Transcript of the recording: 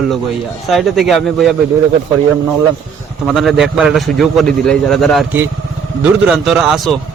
বইয়া। সাইডে থাকি আমি বইয়া ভিডিও রেকর্ড করি, মনে করলাম তোমাদের দেখবার একটা সুযোগ করি দিলাই, যারা যারা আর কি দূর দূরান্তর আছো।